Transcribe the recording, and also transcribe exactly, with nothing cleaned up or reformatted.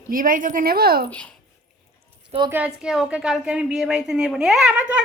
বিয়ে বাড়িতে ওকে নেবো তো ওকে আজকে, ওকে কালকে আমি বিয়ে বাড়িতে নেবো। এ আমার তো।